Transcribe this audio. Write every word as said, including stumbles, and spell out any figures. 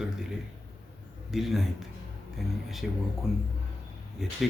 दिले दिली नाहीत. त्यांनी असे ओळखून घेतले.